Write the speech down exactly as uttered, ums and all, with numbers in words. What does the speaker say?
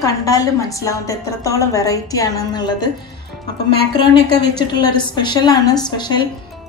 കണ്ടാലും മനസ്സിലാവും എത്രത്തോളം വെറൈറ്റി ആണെന്നുള്ളത്. അപ്പം മാക്രോണിയൊക്കെ വെച്ചിട്ടുള്ളൊരു സ്പെഷ്യലാണ്, സ്പെഷ്യൽ.